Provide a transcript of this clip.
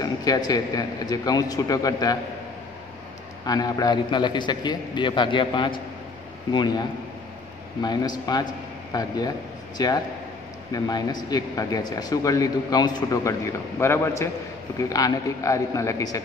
સંખ્યા છે તે જે કૌંસ છૂટો કરતા આને આપણે આ રીતના લખી શકીએ, 2/5 ગુણ્યા -5/4 ને -1/4. શું કરી લીધું? કૌંસ છૂટો કરી દીધો, બરાબર છે. તો કે આને કંઈક આ રીતના લખી શકીએ.